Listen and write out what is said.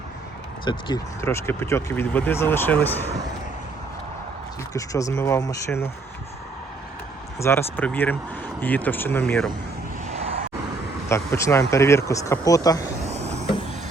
Це такі трошки потьоки від води залишились. Тільки що змивав машину. Зараз перевіримо її товщиноміром. Так, починаємо перевірку з капота.